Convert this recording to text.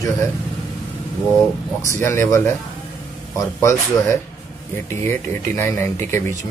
जो है वो ऑक्सीजन लेवल है और पल्स जो है 88, 89, 90 के बीच में।